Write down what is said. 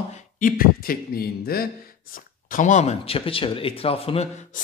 İp tekniğinde tamamen çepeçevre etrafını.